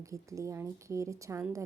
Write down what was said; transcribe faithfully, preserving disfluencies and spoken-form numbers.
बघितली आणि खीर छान झाली.